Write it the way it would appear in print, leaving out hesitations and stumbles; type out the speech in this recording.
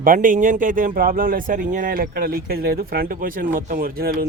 బండి ఇంజన్కి అయితే ఏం ప్రాబ్లం లేదు sir. Engine oil ఎక్కడ లీకేజ్ లేదు. ఫ్రంట్ పొజిషన్ మొత్తం ఒరిజినల్ ఉంది.